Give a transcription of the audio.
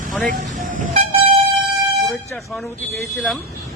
অনেক শুভেচ্ছা সহানুভূতি পেয়েছিলাম।